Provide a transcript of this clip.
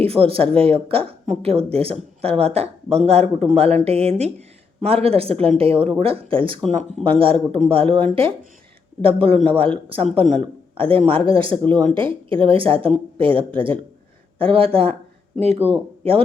P4 survey యొక్క ముఖ్య ఉద్దేశం. తర్వాత బంగారు కుటుంబాలు అంటే ఏంది, మార్గదర్శకులు అంటే ఎవరు కూడా తెలుసుకున్నాం. బంగారు కుటుంబాలు అంటే డబ్బులున్న వాళ్ళు, సంపన్నులు. అదే మార్గదర్శకులు అంటే 20% పేద ప్రజలు. తర్వాత మీకు ఎవరు